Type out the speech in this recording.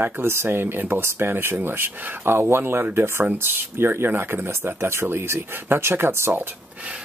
The same in both Spanish and English. One letter difference, you're not going to miss that. That's really easy. Now check out salt.